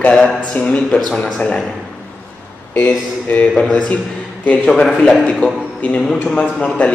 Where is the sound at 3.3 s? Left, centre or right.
Centre.